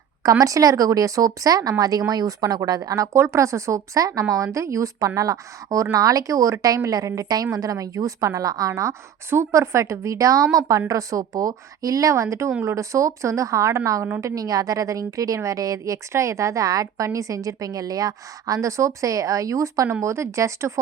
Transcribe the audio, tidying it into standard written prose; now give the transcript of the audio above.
கமர்ஷியலாக இருக்கக்கூடிய சோப்ஸை நம்ம அதிகமாக யூஸ் பண்ணக்கூடாது. ஆனால் கோல்ட் ப்ராசஸ் சோப்ஸை நம்ம வந்து யூஸ் பண்ணலாம். ஒரு நாளைக்கு ஒரு டைம் இல்லை 2 டைம் வந்து நம்ம யூஸ் பண்ணலாம். ஆனால் சூப்பர் ஃபேட் விடாமல் பண்ணுற சோப்போ இல்லை வந்துட்டு உங்களோட சோப்ஸ் வந்து ஹார்டன் ஆகணுன்ட்டு நீங்கள் அதர் இன்க்ரீடியன்ட் வேறு எக்ஸ்ட்ரா ஏதாவது ஆட் பண்ணி செஞ்சுருப்பீங்க இல்லையா, அந்த சோப்ஸை யூஸ் பண்ணும்போது ஜஸ்ட்டு.